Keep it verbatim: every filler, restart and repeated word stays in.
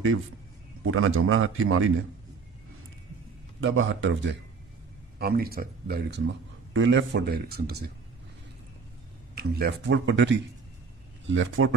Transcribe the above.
તે પોતાના જમણા હાથથી મારીને ડાબા હાથ તરફ જાય આમની ડાયરેક્શનમાં, તો એ લેફ્ટવર્ડ ડાયરેક્શન થશે. લેફ્ટવર્ડ પદ્ધતિ લેફ્ટવર્ડ.